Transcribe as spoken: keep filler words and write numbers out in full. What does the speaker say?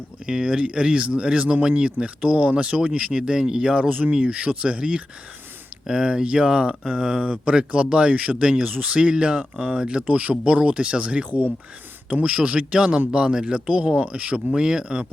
е, рі- різ- різноманітних, то на сьогоднішній день я розумію, що це гріх. Е, Я е, перекладаю щоденні зусилля е, для того, щоб боротися з гріхом, тому що життя нам дане для того, щоб ми е,